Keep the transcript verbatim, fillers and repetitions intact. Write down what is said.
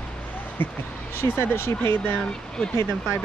She said that she paid them, would pay them five.